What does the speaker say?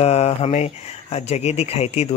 हमें जगह दिखाई थी।